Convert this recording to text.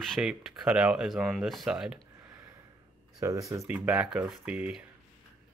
Shaped cutout is on this side. So this is the back of the